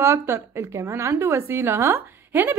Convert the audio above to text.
أكتر. الكمان عنده وسيلة. ها هنا.